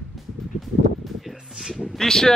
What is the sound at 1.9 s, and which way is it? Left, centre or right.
Speech, centre.